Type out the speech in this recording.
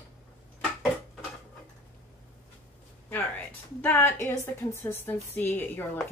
All right, that is the consistency you're looking